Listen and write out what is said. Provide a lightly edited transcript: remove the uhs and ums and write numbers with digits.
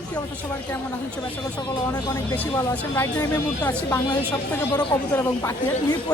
কি অবস্থা সবার, কেমন আছেন সবাই? আশা করি সকলে অনেক অনেক বেশি ভালো আছেন। রাইট now এই মুহূর্তে আছি বাংলাদেশের সব থেকে বড় কবুতর এবং পাখি হাট মিরপুর।